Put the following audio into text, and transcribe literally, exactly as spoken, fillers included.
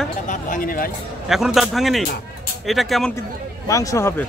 দাঁত ভাঙিনি ভাই। এখনো দাঁত ভাঙেনি? এটা কেমন কি মাংস হবে?